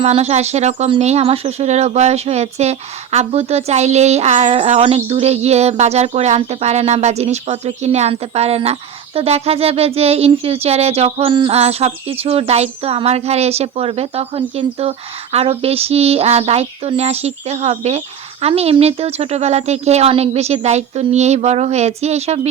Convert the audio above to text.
মানুষ আর সেরকম নেই। আমার শ্বশুরেরও বয়স হয়েছে, আব্বু তো চাইলেই আর অনেক দূরে গিয়ে বাজার করে আনতে পারে না বা জিনিসপত্র কিনে আনতে পারে না। তো দেখা যাবে যে ইন ফিউচারে যখন সব কিছুর দায়িত্ব আমার ঘাড়ে এসে পড়বে, তখন কিন্তু আরও বেশি দায়িত্ব নেওয়া শিখতে হবে। আমি এমনিতেও ছোটোবেলা থেকে অনেক বেশি দায়িত্ব নিয়েই বড় হয়েছি। এইসব।